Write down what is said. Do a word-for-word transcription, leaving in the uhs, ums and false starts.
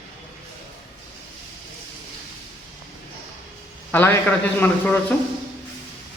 అలాగే ఇక్కడ వచ్చేసి మనకు చూడొచ్చు.